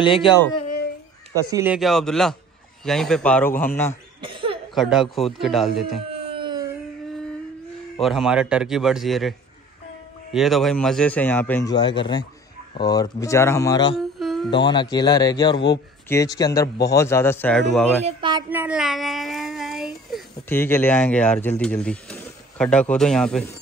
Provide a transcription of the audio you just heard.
लेके आओ कसी, लेके आओ अब्दुल्ला। यहीं पे पारो को हम ना खड्डा खोद के डाल देते हैं। और हमारे टर्की बर्ड्स ये रहे, ये तो भाई मज़े से यहाँ पे एंजॉय कर रहे हैं। और बेचारा हमारा डॉन अकेला रह गया और वो केज के अंदर बहुत ज़्यादा सैड हुआ हुआ है। पार्टनर लाना है भाई। ठीक है ले आएंगे यार, जल्दी जल्दी खड्डा खोदो यहाँ पे।